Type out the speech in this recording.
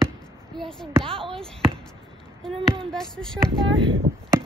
You guys think that was the number one best fish so far?